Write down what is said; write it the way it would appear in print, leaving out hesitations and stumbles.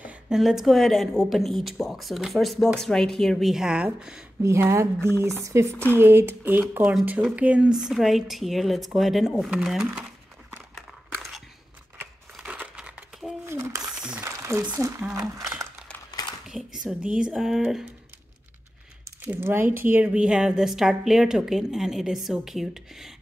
Then let's go ahead and open each box. So the first box right here, we have these 58 Acorn tokens right here. Let's go ahead and open them. Okay, let's pull some out. Okay, so these are, okay, right here we have the start player token, and it is so cute.